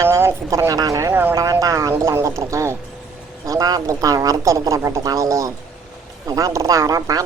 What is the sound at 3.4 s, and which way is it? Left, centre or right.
A woman's voice, right.